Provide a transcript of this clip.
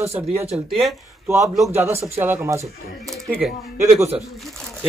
सर्दियाँ चलती है तो आप लोग ज़्यादा सबसे ज़्यादा कमा सकते हो, ठीक है। ये देखो सर।